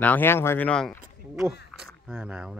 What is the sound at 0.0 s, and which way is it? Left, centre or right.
Speech, centre.